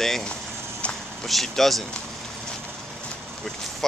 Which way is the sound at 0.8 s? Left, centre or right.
Left.